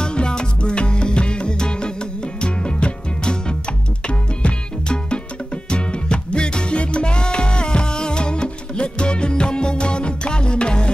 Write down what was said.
Lamb's bread. Wicked man, let go the number one Cali man.